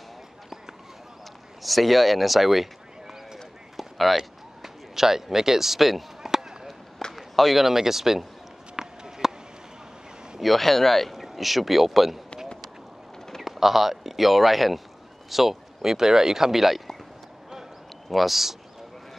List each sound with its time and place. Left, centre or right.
1.6 s speech: centre
3.7 s clip-clop: centre
4.6 s a man's voice: centre
8.7 s run: centre
10.4 s speech: centre
13.4 s speech: centre
18.1 s speech: centre